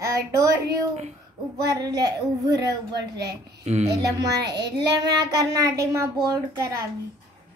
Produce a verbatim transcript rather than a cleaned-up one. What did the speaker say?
દોર્યું ઉપર લે- ઊભું રહેવું પડશે. એટલે મારે એટલે મેં આ કર્ણાટકમાં બોર્ડ કરાવી.